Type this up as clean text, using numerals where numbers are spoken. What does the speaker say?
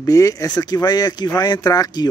Essa aqui vai entrar aqui,